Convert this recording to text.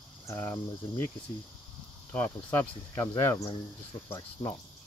There's a mucousy type of substance that comes out of them and it just looks like snot.